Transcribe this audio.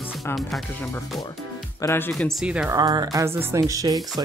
Package number 4. But as you can see, there are, as this thing shakes,